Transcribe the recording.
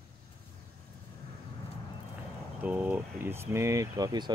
तो इसमें काफ़ी सारे।